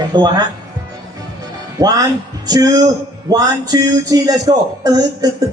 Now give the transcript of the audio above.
ตัวฮะ One two one two three, let's go. ตึ๊ดตึ๊ดตึ๊ด。